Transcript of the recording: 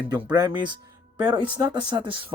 Yung premise, pero it's not as satisfying.